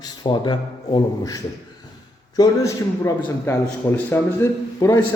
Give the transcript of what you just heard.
istifadə olunmuşdur. Gördüyünüz kimi bura bizim dəhliz xol hissəmizdir. Bura isə